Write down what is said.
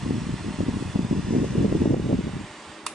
(no speech)